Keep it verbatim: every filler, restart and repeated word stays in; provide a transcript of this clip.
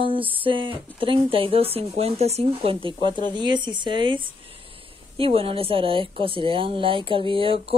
once treinta y dos cincuenta cincuenta y cuatro dieciséis. Y bueno, les agradezco si le dan like al video.